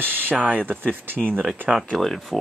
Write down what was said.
Shy of the 15 that I calculated for.